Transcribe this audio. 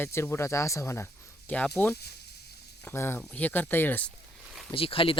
चिरबुटाचा असा होणार की आपण हे करता येळस म्हणजे खाली.